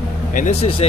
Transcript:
And this is